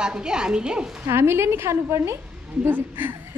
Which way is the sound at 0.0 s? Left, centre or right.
Right.